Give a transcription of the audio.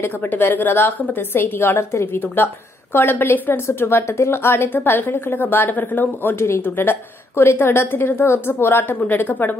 எடுக்கப்பட்டு வருகிறதாக எமது செய்தியாளர் தெரிவித்துள்ளார். கொழும்பு லிப்டன் சுற்றுவட்டத்தில் அனைத்து பல்கலைக்கழக மாணவர்களும் ஒன்றிணைந்துள்ளனர். குறித்த இடத்திலிருந்து இன்று போராட்டம் முன்னெடுக்கப்படும்.